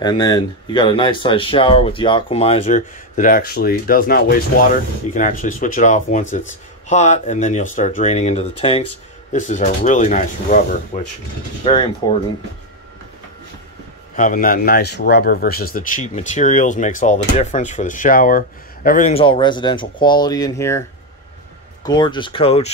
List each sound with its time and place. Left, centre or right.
0.0 s speech: centre
14.1 s speech: left; by 20.8 s centre
21.8 s speech: centre